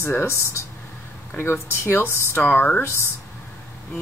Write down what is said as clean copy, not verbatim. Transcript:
Resist. I'm going to go with Teal Stars.